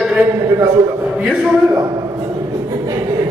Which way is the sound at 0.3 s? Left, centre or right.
Right.